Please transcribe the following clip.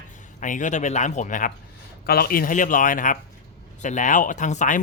อันนี้ก็จะเป็นร้านผมนะครับ ก็ล็อกอินให้เรียบร้อยนะครับ เสร็จแล้วทางซ้าย